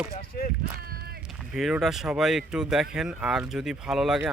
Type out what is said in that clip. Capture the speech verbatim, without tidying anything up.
ভিডিওটা সবাই একটু দেখেন, আর যদি ভালো লাগে।